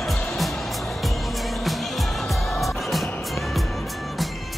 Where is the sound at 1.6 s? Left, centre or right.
Centre.